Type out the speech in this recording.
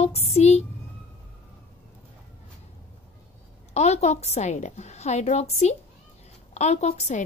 Alkoxide, hydroxy alkoxide.